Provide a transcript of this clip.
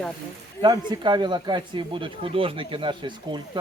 Там цікаві локації будуть художники наші, скульптори.